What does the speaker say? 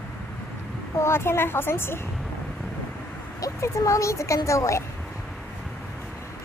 哇，天哪，好神奇！哎，这只猫咪一直跟着我耶。